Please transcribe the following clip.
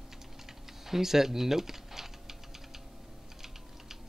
He said nope.